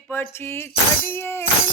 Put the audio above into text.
પછી કડીએ.